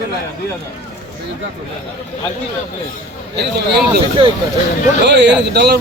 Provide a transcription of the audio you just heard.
2000। আর কি? ডলার।